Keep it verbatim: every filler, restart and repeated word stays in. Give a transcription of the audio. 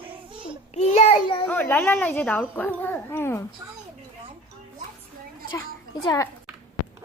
어, 랄랄라 이제 나올 거야. 응. 자, 이제. 아-